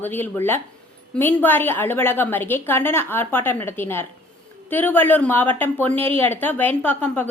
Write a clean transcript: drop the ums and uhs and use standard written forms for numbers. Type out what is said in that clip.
பகுதியில் உள்ள மின்வாரிய அலுவலகம் அருகே கண்டன ஆர்ப்பாட்டம் நடத்தினர். திருவள்ளூர் மாவட்டம் பொன்னேரி அடுத்த வெண்பாக்கம்.